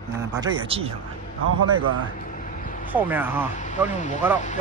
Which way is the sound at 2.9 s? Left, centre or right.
Centre.